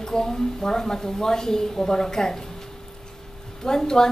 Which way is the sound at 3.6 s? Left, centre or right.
Left.